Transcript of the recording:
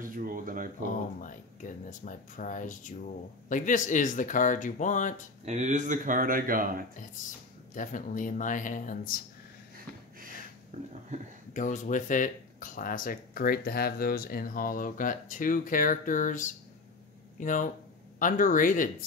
Jewel that I pulled. Oh my goodness, my prize jewel. Like, this is the card you want. And it is the card I got. It's definitely in my hands. For now. Goes with it. Classic. Great to have those in holo. Got two characters. You know, underrated.